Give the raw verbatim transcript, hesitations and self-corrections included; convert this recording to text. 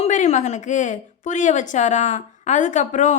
சோம்பேறி மகனுக்கு புரிய வச்சாராம். அதுக்கப்புறம்.